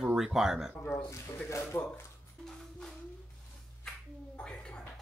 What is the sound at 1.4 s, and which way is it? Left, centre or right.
Speech, left.